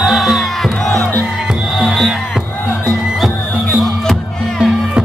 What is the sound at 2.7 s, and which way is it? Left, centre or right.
Music, left.